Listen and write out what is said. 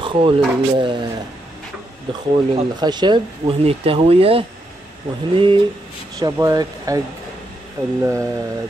دخول الخشب، وهني التهوية، وهني شبك حق.